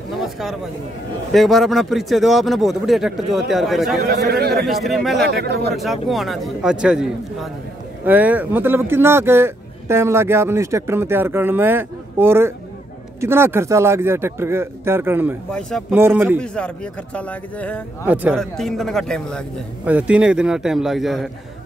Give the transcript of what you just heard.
नमस्कार भाई। एक बार अपना परिचय दो, आपने बहुत बढ़िया ट्रैक्टर जो है तैयार कर रखे। सुरेंद्र मिस्त्री, महिला ट्रैक्टर वर्कशॉप गोहाना जी। अच्छा जी। हाँ जी। मतलब कितना के टाइम लग गया आपने इस ट्रैक्टर में तैयार करने में और कितना खर्चा लग जाए ट्रैक्टर के तैयार करने में? भाई साहब नॉर्मली 26,000 रुपये खर्चा लग जाए है। अच्छा। और 3 दिन का टाइम लग जाए। अच्छा, 3 एक दिन का टाइम लग जाए है।